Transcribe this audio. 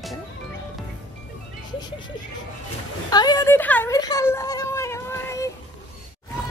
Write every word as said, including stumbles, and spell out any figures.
เอ้ยอันนี้ถ่ายไม่ทันเลยเอาไว้เอาไว้